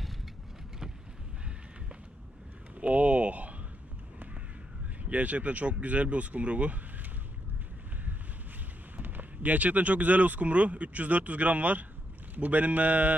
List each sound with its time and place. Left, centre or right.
2.8 s a sound: right
5.1 s speech: right
9.4 s speech: right